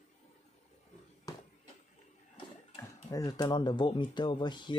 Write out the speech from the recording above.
Let's turn on the voltmeter over here.